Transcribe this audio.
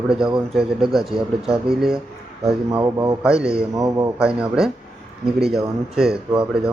આપણે જવાનું છે આજે ડગાચી. આપણે ચા પી લઈએ, પછી માવો બાવો ખાઈ લઈએ. માવો બાવો ખાઈને આપણે નીકળી જવાનું છે. તો આપણે જવાનું.